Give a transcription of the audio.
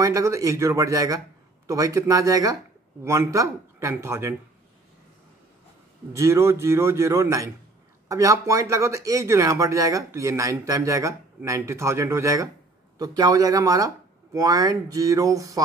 Point लगा तो एक जीरो बढ़ जाएगा, तो भाई कितना आ जाएगा 1 था 10,000, 0009। अब यहाँ पॉइंट लगा तो एक जीरो यहाँ बढ़ जाएगा, तो ये 9 टाइम जाएगा, 90,000 हो जाएगा। तो क्या हो जाएगा हमारा 0.05।